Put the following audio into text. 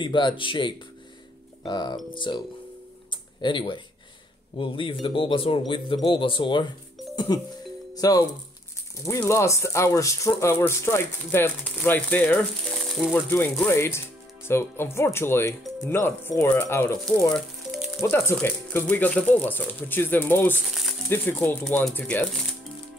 Bad shape. So anyway, we'll leave the Bulbasaur with the Bulbasaur. So we lost our strike that right there. We were doing great. So unfortunately, not 4 out of 4, but that's okay, because we got the Bulbasaur, which is the most difficult one to get.